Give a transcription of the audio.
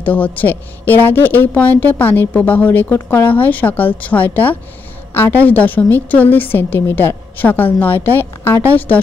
হচ্ছে। এর আগে এই পয়েন্টে পানির প্রবাহ রেকর্ড করা হয় সকাল 6টা 28.40 সেন্টিমিটার, সকাল 9টায় 28।